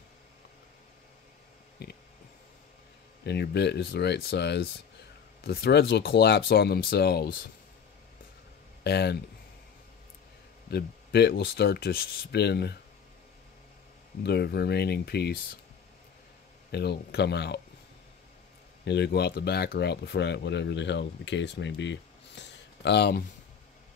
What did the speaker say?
and your bit is the right size, the threads will collapse on themselves and the bit will start to spin the remaining piece. It'll come out. Either go out the back or out the front, whatever the hell the case may be.